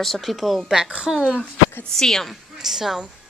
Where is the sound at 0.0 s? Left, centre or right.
Centre.